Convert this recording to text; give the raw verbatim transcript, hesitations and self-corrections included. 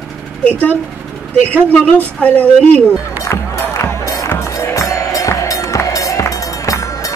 Están dejándonos a la deriva.